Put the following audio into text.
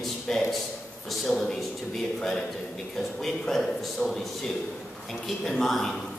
Inspects facilities to be accredited, because we accredit facilities too. And keep in mind,